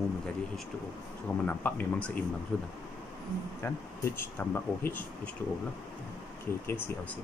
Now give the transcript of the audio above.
Menjadi H2O. So kamu nampak memang seimbang sudah. Kan? H tambah OH, H2O lah. K, K, Cl, Cl.